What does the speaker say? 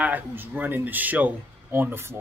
Who's running the show on the floor.